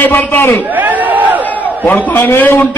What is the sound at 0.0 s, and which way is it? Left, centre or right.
Speech, left.